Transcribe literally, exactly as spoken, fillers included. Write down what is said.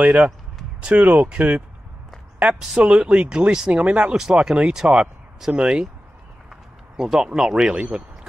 Litre, two-door coupe, absolutely glistening. I mean, that looks like an E-Type to me. Well, not, not really, but